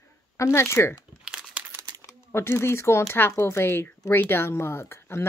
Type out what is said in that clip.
I'm not sure. Or do these go on top of a Rae Dunn mug?